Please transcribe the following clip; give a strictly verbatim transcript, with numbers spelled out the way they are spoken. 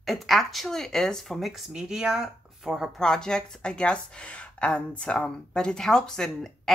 It actually is for mixed media, for her projects, I guess. And um, but it helps in